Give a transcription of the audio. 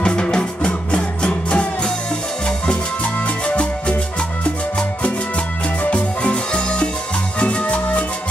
(no speech)